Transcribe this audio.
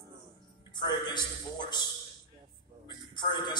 We pray against divorce. We pray against